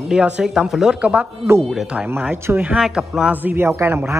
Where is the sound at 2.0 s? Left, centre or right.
Right.